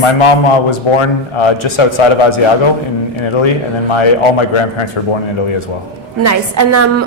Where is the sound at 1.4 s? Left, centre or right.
Left.